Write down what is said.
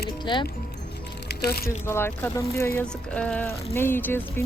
Özellikle 400 dolar. Kadın diyor yazık, ne yiyeceğiz.